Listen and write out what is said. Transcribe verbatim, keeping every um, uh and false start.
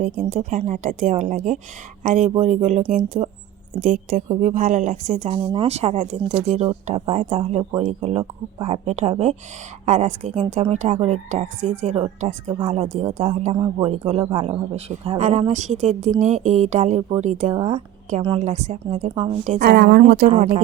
কিন্তু ফেনাটা দেওয়া লাগে। আর এই বড়িগুলো কিন্তু দেখতে খুবই ভালো লাগছে, জানি না সারাদিন যদি রোদটা পায় তাহলে বড়িগুলো খুব পারফেক্ট হবে। আর আজকে কিন্তু আমি ঠাকুরের ডাকছি যে রোদটা আজকে ভালো দিও, তাহলে আমার বড়িগুলো ভালোভাবে শুকাবে। আর আমার শীতের দিনে এই ডালের বড়ি দেওয়া কেমন লাগছে আপনাদের কমেন্টে। আর আমার মতন অনেক।